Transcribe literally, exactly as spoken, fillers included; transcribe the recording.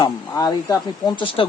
আর এটা আপনি পঞ্চাশটা।